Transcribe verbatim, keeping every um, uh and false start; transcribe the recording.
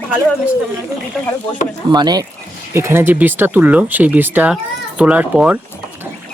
ভালোভাবে মেশাতে হবে, নাহলে গুড়টা ভালো বসবে না। মানে এখানে যে বীজটা তুললো, সেই বীজটা তোলার পর।